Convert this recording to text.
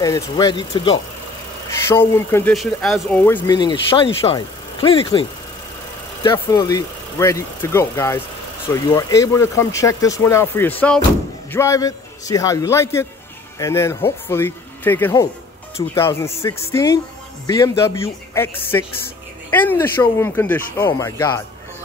And it's ready to go. Showroom condition as always, meaning it's shiny shine, cleany clean. Definitely ready to go, guys. So you are able to come check this one out for yourself, drive it, see how you like it, and then hopefully take it home. 2016 BMW X6 in the showroom condition. Oh my God.